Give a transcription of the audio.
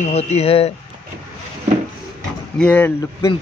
होती है। ये लुपिन।